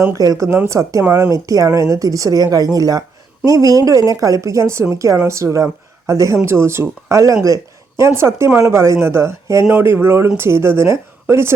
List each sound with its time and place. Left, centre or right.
0.1 s a woman's voice: right
1.0 s speech: right
1.3 s a woman's voice: right